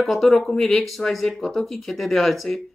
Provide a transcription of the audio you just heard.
কত রকমের XYZ কত কি খেতে দেওয়া হয়েছে।